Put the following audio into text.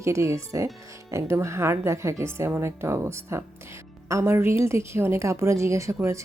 কেটে গেছে, একদম হাড় দেখা গেছে, এমন একটা অবস্থা। আমার রিল দেখে অনেক আপুরা জিজ্ঞাসা করেছে।